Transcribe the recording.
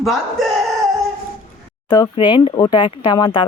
তো ফ্রেন্ড, ওটা একটা আমার দাদা।